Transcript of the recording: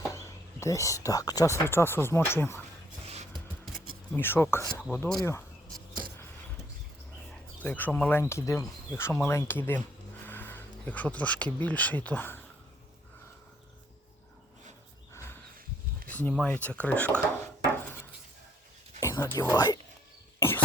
Десь так. Час від часу змочуємо мішок водою. То якщо маленький дим, якщо трошки більший, то знімається кришка і надіває.